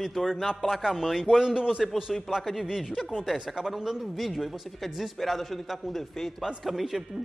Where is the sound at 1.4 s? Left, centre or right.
Right.